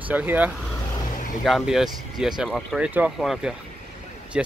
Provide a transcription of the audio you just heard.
Here, the Gambia's GSM operator, one of the.